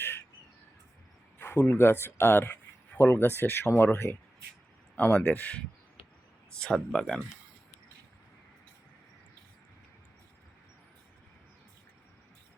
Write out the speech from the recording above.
ফুল গাছ আর ফল গাছের সমারোহে আমাদের ছাদ বাগান।